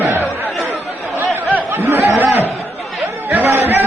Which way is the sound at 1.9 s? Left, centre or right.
Right.